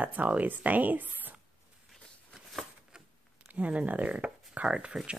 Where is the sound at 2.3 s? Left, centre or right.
Centre.